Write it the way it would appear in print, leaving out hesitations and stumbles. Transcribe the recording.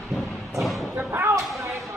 The power plant.